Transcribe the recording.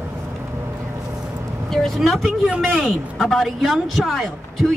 There is nothing humane about a young child, 2